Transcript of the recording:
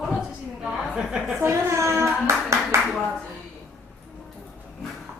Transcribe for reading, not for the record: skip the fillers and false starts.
걸어주시는 거. 서연아. 좋아하지.